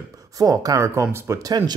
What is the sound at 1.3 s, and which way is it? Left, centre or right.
Speech, right.